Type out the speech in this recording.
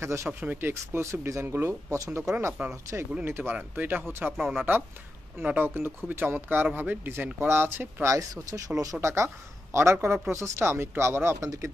যায় সবসময় একটি এক্সক্লুসিভ ডিজাইনগুলো পছন্দ করেন, আপনারা হচ্ছে এগুলো নিতে পারেন। তো এটা হচ্ছে আপনার ওনাটাও কিন্তু খুবই চমৎকারভাবে ডিজাইন করা আছে। প্রাইস হচ্ছে 1600 টাকা। অর্ডার করার প্রসেসটা আমি একটু আবারও আপনাদেরকে।